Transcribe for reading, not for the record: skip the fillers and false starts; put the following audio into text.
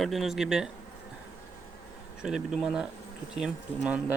Gördüğünüz gibi şöyle bir dumana tutayım. Dumanda.